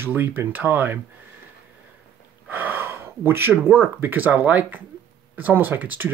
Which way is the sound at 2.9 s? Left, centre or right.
Right.